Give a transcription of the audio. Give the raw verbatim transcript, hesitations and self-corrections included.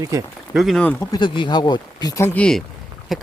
이렇게 여기는 호피터 기하고 비슷한 기.